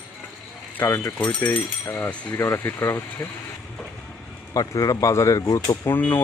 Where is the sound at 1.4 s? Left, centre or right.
Left.